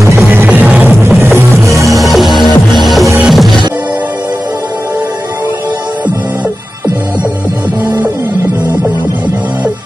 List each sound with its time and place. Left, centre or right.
0.3 s music: right
1.0 s music: right
1.9 s music: centre